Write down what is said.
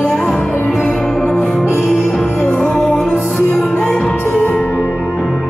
La lune, irons-nous sur Neptune?